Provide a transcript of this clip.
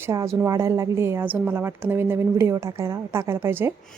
अजून वाढायला लागली आहे. अजून मला वाटतं नवीन नवीन व्हिडिओ टाकायला पाहिजे.